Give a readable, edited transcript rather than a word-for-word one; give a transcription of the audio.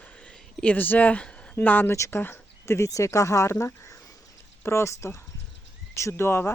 І вже наночка, дивіться, яка гарна, просто чудова.